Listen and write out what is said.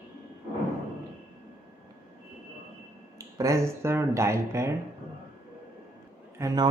Press the dial pad and now